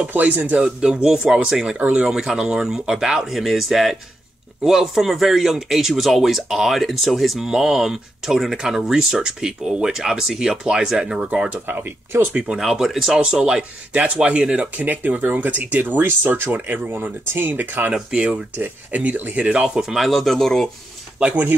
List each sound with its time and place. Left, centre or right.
0.1 s speech: right
0.6 s speech: centre
12.1 s speech: right
12.5 s speech: centre
13.2 s speech: centre
14.8 s speech: right
16.0 s speech: right
18.1 s speech: right
18.6 s speech: right
19.5 s speech: centre
20.0 s speech: centre
21.2 s speech: right